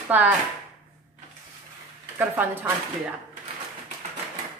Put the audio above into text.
But got to find the time to do that.